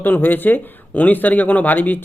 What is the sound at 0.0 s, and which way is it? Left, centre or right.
Speech, left.